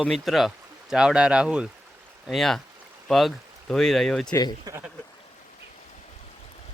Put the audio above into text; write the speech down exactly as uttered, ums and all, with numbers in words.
મિત્ર ચાવડા રાહુલ અહીંયા પગ ધોઈ રહ્યો છે.